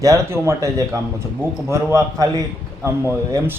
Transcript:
વિદ્યાર્થીઓ માટે જે કામનું છે. બુક ભરવા ખાલી આમ એમ.